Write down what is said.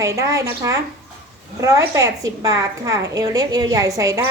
ได้นะคะ180 บาทค่ะ เอวเล็กเอวใหญ่ใส่ได้